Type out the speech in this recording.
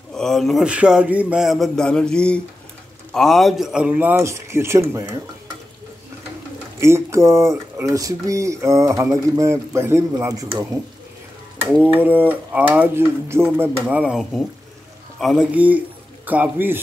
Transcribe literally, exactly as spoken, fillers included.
नमस्कार जी, मैं अमित बैनर्जी। आज अरुणास किचन में एक रेसिपी, हालांकि मैं पहले भी बना चुका हूं और आज जो मैं बना रहा हूं, हालांकि काफ़ी।